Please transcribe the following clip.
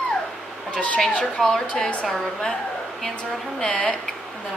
I just changed her collar too, so I rub my hands around her neck, and then